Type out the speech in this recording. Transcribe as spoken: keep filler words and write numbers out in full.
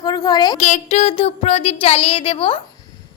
ঠাকুর ঘরে একটু ধূপ প্রদীপ জ্বালিয়ে দেব।